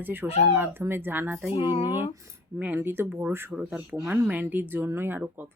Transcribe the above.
Social মাধ্যমে জানা, তাই এই নিয়ে ম্যান্ডি তো বড় সড়ো তার প্রমাণ। ম্যান্ডির জন্যই আরও কত।